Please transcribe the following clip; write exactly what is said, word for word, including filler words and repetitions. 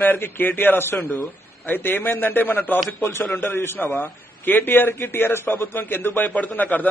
కి కేటీఆర్ వస్తుండు. అయితే ఏమైందంటే మన ట్రాఫిక్ పోలీసు వాళ్ళు ఉంటారు చూసినావా, కేటీఆర్ కి టీఆర్ఎస్ ప్రభుత్వంకి ఎందుకు భయపడుతుంది నాకు అర్థం.